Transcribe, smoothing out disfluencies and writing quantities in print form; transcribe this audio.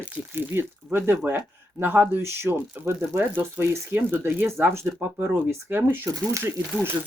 Тільки від ВДВ. Нагадую, що ВДВ до своїх схем додає завжди паперові схеми, що дуже і дуже.